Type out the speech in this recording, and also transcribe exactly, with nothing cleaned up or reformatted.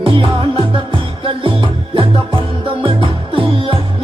ഇനിയാണട തീക്കളി എടപന്തമെടുത്ത്.